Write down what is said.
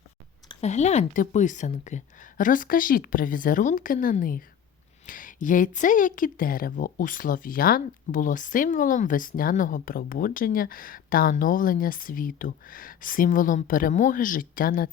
Гляньте писанки, розкажіть про візерунки на них. Яйце, як і дерево, у слов'ян було символом весняного пробудження та оновлення світу, символом перемоги життя над